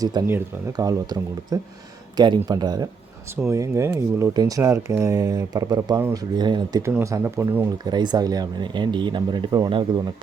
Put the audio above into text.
தண்ணி எடுத்துகிட்டு வந்து கால் ஒத்தடம் கொடுத்து கேரிங் பண்ணுறாரு. ஸோ ஏங்க இவ்வளோ டென்ஷனாக இருக்க, பரபரப்பான ஒரு சொல்லி என்னை திட்டணும் சண்டை போடணும்னு உங்களுக்கு ரைஸ் ஆகலையா அப்படின்னு. ஏண்டி நம்ம ரெண்டு பேரும் ஒன்றா இருக்கிறது உனக்கு.